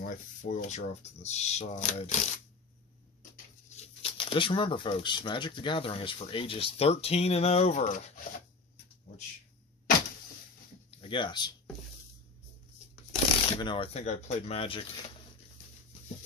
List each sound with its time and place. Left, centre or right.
0.0 s speech: left
3.7 s speech: left
10.9 s speech: left
13.1 s speech: left